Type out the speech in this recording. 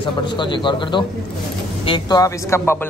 Butter scotch एक और कर दो। एक तो आप इसका बबल।